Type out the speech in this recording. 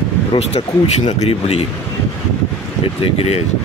Просто кучу нагребли этой грязи.